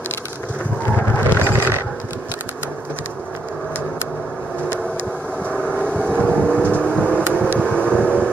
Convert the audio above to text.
(no speech)